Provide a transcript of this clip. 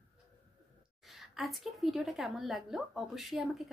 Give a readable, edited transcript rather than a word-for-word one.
আজকের ভিডিওটা কেমন লাগলো অবশ্যই আমাকে।